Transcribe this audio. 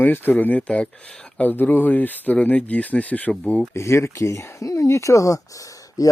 Однієї сторони так, а з другої сторони дійсності, що був гіркий. Ну нічого.